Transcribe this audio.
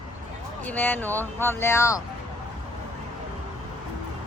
อีแม่หนูพร้อมแล้ว